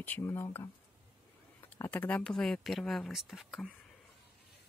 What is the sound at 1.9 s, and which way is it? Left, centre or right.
Speech, left.